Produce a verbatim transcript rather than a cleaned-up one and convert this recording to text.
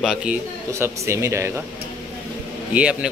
बाकी तो सब सेम ही रहेगा। ये अपने।